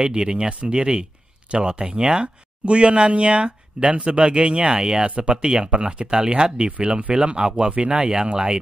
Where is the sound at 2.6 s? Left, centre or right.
Right.